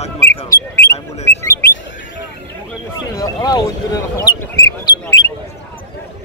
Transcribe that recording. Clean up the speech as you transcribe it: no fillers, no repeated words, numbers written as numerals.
هاك مكرو هاي مولاي. راه الدراري.